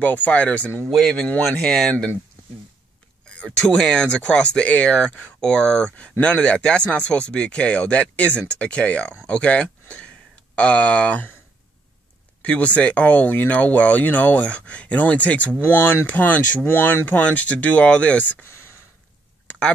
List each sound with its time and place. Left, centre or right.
0.0 s speech: left
0.8 s speech: centre
3.3 s speech: centre
12.4 s speech: centre
18.4 s a sound: left